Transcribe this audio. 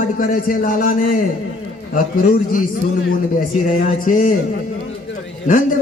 કરે છે લાલાને. અક્રૂરજી સુનમુન બેસી રહ્યા છે. નંદ.